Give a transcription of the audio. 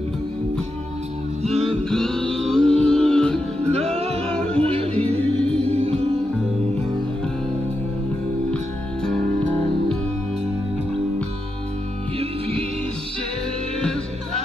The good Lord willing. If he says.